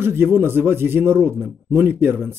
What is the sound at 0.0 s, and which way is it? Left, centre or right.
Speech, right.